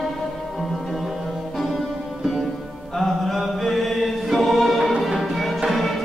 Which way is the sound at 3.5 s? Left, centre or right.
Centre.